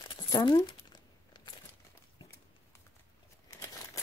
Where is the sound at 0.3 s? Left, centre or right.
Left.